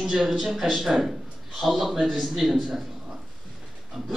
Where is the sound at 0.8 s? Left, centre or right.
Centre.